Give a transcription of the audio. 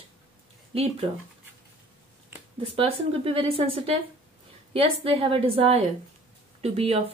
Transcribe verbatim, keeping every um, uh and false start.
Libra. This person could be very sensitive. Yes, they have a desire to be your